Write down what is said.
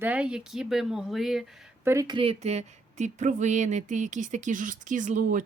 Які би могли перекрити ті провини, ті якісь такі жорсткі злочини.